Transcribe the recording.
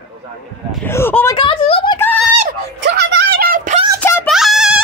Oh my god! Oh my god! Come on, impossible!